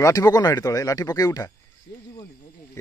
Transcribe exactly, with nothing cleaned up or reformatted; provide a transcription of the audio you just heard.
ଲାଠି ପକଉନା ଏଠି ତଳେ, ଲାଠି ପକେଇ ଉଠା।